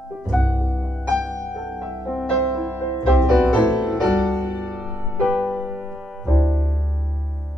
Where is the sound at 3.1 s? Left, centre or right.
Centre.